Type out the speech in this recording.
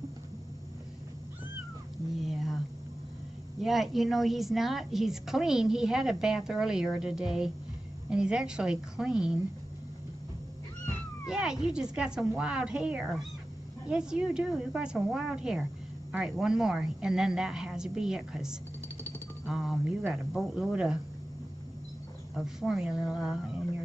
Yeah. Yeah, you know, he's clean. He had a bath earlier today, and he's actually clean. Yeah, you just got some wild hair. Yes, you do. You got some wild hair. All right, one more, and then that has to be it, because you got a boatload of formula in your